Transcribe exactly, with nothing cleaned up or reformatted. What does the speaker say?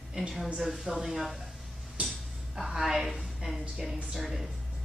In terms of building up a hive and getting started?